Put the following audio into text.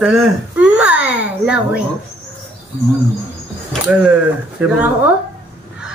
No way. Bele,